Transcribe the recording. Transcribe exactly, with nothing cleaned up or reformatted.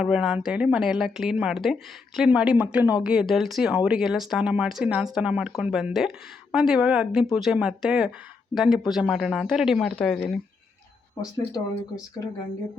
ಮಾಡೋಣ ಅಂತೇಳಿ ಮನೆಯೆಲ್ಲ ಕ್ಲೀನ್ ಮಾಡಿದೆ. ಕ್ಲೀನ್ ಮಾಡಿ ಮಕ್ಕಳನ್ನ ಹೋಗಿ ಎದ್ದೇಳಿಸಿ ಅವರಿಗೆಲ್ಲ ಸ್ನಾನ ಮಾಡಿಸಿ ನಾನು ಸ್ನಾನ ಮಾಡ್ಕೊಂಡು ಬಂದೆ. ಬಂದು ಇವಾಗ ಅಗ್ನಿ ಪೂಜೆ ಮತ್ತು ಗಂಗೆ ಪೂಜೆ ಮಾಡೋಣ ಅಂತ ರೆಡಿ ಮಾಡ್ತಾಯಿದ್ದೀನಿ. ಹೊಸ್ನೀರು ತೊಗೊಳೋದಕ್ಕೋಸ್ಕರ ಗಂಗೆ.